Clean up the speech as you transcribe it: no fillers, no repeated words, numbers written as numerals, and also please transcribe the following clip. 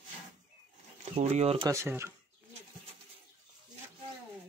थोड़ी और कस यार।